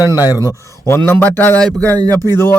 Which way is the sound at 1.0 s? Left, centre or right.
Left.